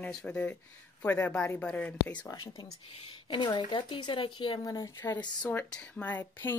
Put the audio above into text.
For the body butter and face wash and things. Anyway, I got these at IKEA. I'm going to try to sort my paint.